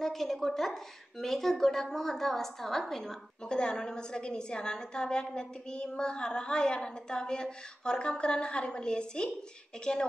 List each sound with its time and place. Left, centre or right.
0.0 s a woman's voice: centre